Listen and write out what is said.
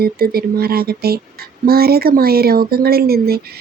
തീർത്ത് തരുമാറാകട്ടെ. മാരകമായ രോഗങ്ങളിൽ നിന്ന്.